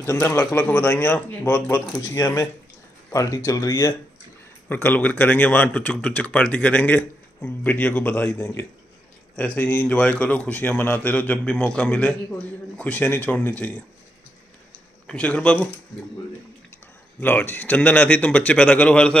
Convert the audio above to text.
चंदन, लाख लाख बधाइयाँ, बहुत बहुत खुशी है हमें। पार्टी चल रही है और कल फिर करेंगे वहाँ टुचुक टुचुक पार्टी करेंगे, बिटिया को बधाई देंगे। ऐसे ही इंजॉय करो, खुशियाँ मनाते रहो, जब भी मौका मिले खुशियाँ नहीं छोड़नी चाहिए। क्यों शेखर बाबू? बिल्कुल। लो जी चंदन, ऐसे ही तुम बच्चे पैदा करो हर साल।